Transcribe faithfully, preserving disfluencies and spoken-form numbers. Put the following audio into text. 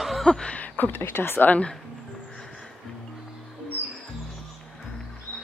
Guckt euch das an.